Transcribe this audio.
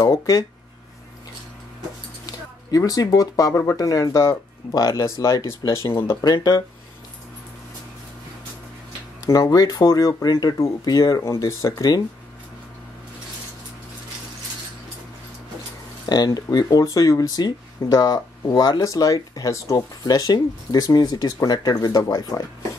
OK. You will see both power button and the wireless light is flashing on the printer. Now wait for your printer to appear on this screen. And you will see the wireless light has stopped flashing. This means it is connected with the Wi-Fi.